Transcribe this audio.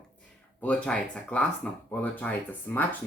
Получається класно, получається смачно.